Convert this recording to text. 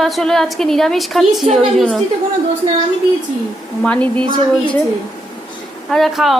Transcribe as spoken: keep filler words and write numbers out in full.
আসলে আজকে নিরামিষ খাচ্ছি, ওই জন্য। মিষ্টিতে কোনো দোষ না, আমি দিয়েছি। মানি দিয়েছে বলছে। আচ্ছা খাও।